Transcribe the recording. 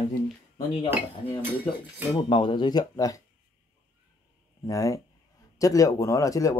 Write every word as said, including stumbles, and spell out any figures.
Nó như nhau cả nên em giới thiệu lấy một màu ra giới thiệu đây. Đấy, chất liệu của nó là chất liệu.